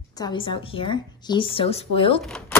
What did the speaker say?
Dobby's out here. He's so spoiled.